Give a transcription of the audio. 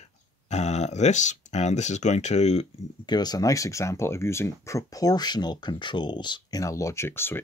This is going to give us a nice example of using proportional controls in a logic switch.